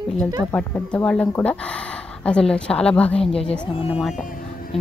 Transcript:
పిల్లలతో పాటు పెద్దవాళ్ళం కూడా అసలు చాలా బాగా ఎంజాయ్ చేసామన్నమాట.